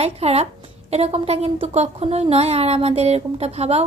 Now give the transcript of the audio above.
খারাপ, এরকমটা কিন্তু কখনোই নয়। আর আমাদের এরকমটা ভাবাও।